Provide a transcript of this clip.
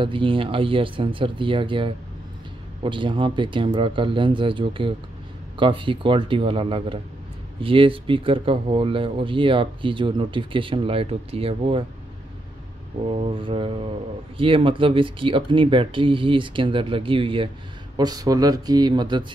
दिए हैं, IR sensor दिया गया है और यहाँ पे कैमरा का लेंस है जो कि काफ़ी क्वालिटी वाला लग रहा है। ये स्पीकर का होल है और ये आपकी जो नोटिफिकेशन लाइट होती है वो है। और ये मतलब इसकी अपनी बैटरी ही इसके अंदर लगी हुई है और सोलर की मदद से।